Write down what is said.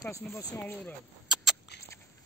Pastini bossang olaveradi.